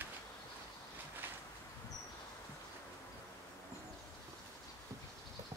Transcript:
(no speech)